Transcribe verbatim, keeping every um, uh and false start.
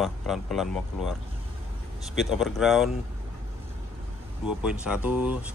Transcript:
Pelan-pelan mau keluar. Speed overground dua koma satu.